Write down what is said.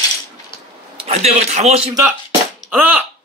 안 돼, 다 먹었습니다. 하나!